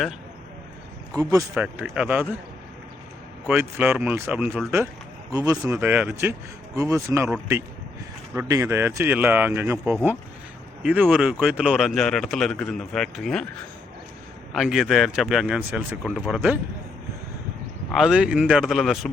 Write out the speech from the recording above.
குபுஸ் factory, அதாவது Kuwait flower mills அப்படின்னு சொல்லிட்டு குபுஸுங்க தயாரித்து, குபுஸ்னால் ரொட்டிங்க தயாரித்து எல்லாம் அங்கங்கே போகும். இது ஒரு குவைத்தில் ஒரு 5-6 இடத்துல இருக்குது இந்த ஃபேக்ட்ரிங்க. அங்கேயே தயாரித்து அப்படியே அங்கேயும் சேல்ஸுக்கு கொண்டு போகிறது. அது இந்த இடத்துல இந்த.